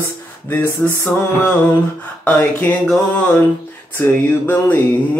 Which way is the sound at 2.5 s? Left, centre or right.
Centre.